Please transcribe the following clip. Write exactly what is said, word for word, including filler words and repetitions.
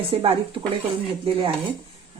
असे बारीक तुकडे करून घेतलेले आहेत.